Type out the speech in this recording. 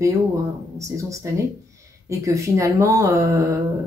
BO, hein, en saison cette année, et que finalement,